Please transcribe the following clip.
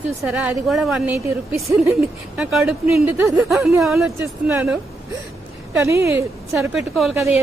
చూసారా, అది కూడా 180 రూపీస్ అండి. నా కడుపు నిండుతుందా అని ఆలోచిస్తున్నాను, కానీ సరిపెట్టుకోవాలి కదా.